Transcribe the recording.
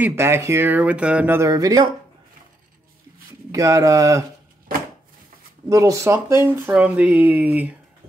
Back here with another video. Got a little something from the